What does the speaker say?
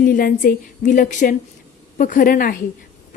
लीलांचे विलक्षण प्रखरण आहे.